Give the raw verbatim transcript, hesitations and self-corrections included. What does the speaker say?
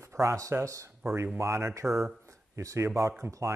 Process where you monitor, you see about compliance.